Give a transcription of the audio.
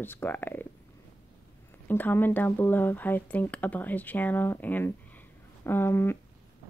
Subscribe. And comment down below how you think about his channel and.